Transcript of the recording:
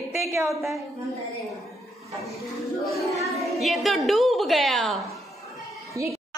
देखते क्या होता है। ये तो डूब गया। ये।